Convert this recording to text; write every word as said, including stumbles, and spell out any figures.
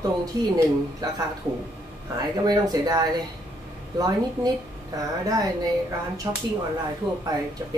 ตรงที่หนึ่งราคาถูก หายก็ไม่ต้องเสียดายเลย ร้อยนิดๆ หาได้ในร้านช้อปปิ้งออนไลน์ทั่วไปจะเป็น